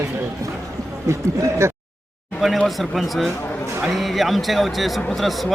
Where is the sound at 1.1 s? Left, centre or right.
Right.